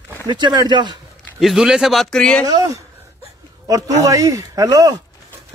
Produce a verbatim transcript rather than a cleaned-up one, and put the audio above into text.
नीचे बैठ जा। इस दूल्हे से बात करिए। और तू भाई हेलो।